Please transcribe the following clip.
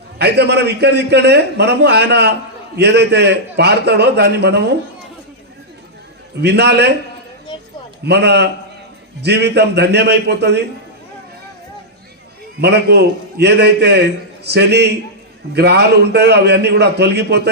అయితే మనం ఇక్కడిక్కడే మనము ఆయన ఏదైతే పాడతాడో దాన్ని మనము వినాలే, మన జీవితం ధన్యమైపోతుంది. మనకు ఏదైతే శని గ్రహాలు ఉంటాయో అవి అన్నీ కూడా తొలగిపోతాయి.